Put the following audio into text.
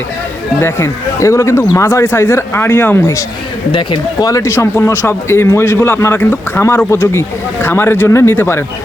দেখেন এগুলো কিন্তু মাঝারি সাইজের আড়িয়া মহিষ। দেখেন কোয়ালিটি সম্পূর্ণ সব এই মহিষগুলো আপনারা কিন্তু খামার উপযোগী, খামারের জন্য নিতে পারেন।